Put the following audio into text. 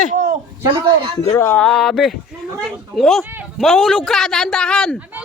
Sa likod. Grabe. Oh, mahulog ka, dahan-dahan.